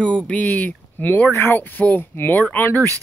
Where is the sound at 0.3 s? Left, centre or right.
Centre.